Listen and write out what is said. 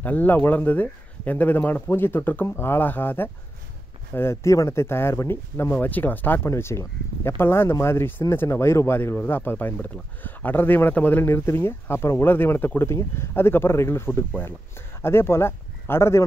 நல்லா உலர்ந்தது, எந்த விதமான பூஞ்சை தொற்றுக்கும் ஆளாகாத தீவனத்தை தயார் பண்ணி நம்ம வச்சுக்கலாம், ஸ்டாக் பண்ணி வச்சுக்கலாம். எப்போல்லாம் இந்த மாதிரி சின்ன சின்ன வயிறு உபாதைகள் வருதோ அப்போ அதை பயன்படுத்தலாம். அடர் தீவனத்தை முதல்ல நிறுத்துவீங்க, அப்புறம் உலர் தீவனத்தை கொடுப்பீங்க, அதுக்கப்புறம் ரெகுலர் ஃபுட்டுக்கு போயிடலாம். அதே போல் அடர் தீவனம்.